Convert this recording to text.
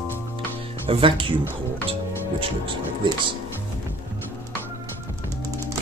A vacuum port, which looks like this.